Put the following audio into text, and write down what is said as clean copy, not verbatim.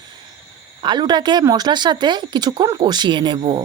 আলুটাকে মশলার সাথে কিছুক্ষণ কষিয়ে নেব।